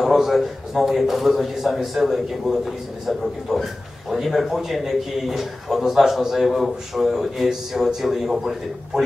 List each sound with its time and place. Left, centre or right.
0.0 s a man's voice: centre